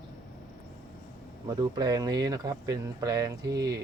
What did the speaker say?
มาดูแปลงนี้นะครับ เป็นแปลงที่